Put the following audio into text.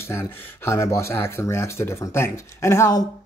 How my boss acts and reacts to different things, and how